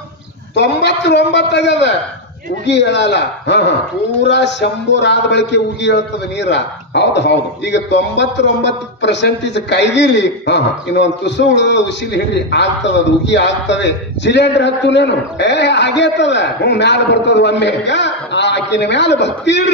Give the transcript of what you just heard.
99 ಆಗ್ಯದ, ಉಗಿ ಹೇಳಲ್ಲ. ಪೂರಾ 100 ಆದ ಬಳಕೆ ಉಗಿ ಹೇಳ್ತದ ನೀರ. ಹೌದು ಹೌದು. ಈಗ 99% ಕಾಯ್ದಿರಿ, ಇನ್ನೊಂದ್ ತುಸು ಉಳಿದ ಉಸಿಲ್ ಹಿಡ್ರಿ ಆಗ್ತದ, ಅದು ಉಗಿ ಆಗ್ತದೆ. ಸಿಲಿಂಡರ್ ಹತ್ತುನೇನು? ಏ ಆಗೇತದ. ಮ್ಯಾಲ ಬರ್ತದ ಒಮ್ಮೆ. ಆಕಿನ ಮ್ಯಾಲ ಭಕ್ತಿ.